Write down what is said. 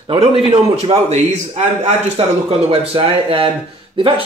Now, I don't even know much about these, and I've just had a look on the website. They've actually